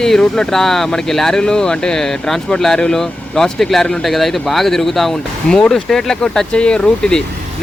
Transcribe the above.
ఈ రూట్లో మనకి లారీలు అంటే ట్రాన్స్పోర్ట్ లారీలు, లాజిస్టిక్ లారీలు ఉంటాయి కదా, అయితే బాగా తిరుగుతూ ఉంటాయి. 3 స్టేట్లకు టచ్ అయ్యే రూట్ ఇది.